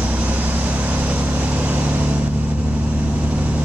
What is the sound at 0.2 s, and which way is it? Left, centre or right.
Vehicle, right.